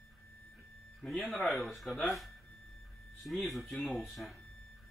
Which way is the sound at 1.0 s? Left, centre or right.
Centre.